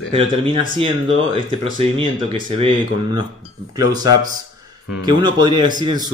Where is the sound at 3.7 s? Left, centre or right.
Centre.